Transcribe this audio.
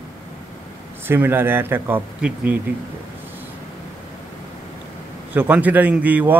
Similar attack of kidney disease. So considering the